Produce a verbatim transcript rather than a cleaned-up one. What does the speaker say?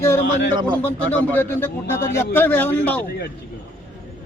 കയറുമ്പോ എന്റെ കുടുംബത്തിന്റെ മുമ്പിലേക്ക് എന്റെ കുട്ടിനെ എത്ര വേദന ഉണ്ടാവും.